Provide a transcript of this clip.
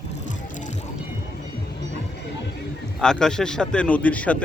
আকাশের সাথে নদীর সাথে।